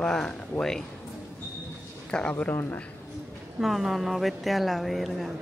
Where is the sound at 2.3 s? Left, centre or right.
Left.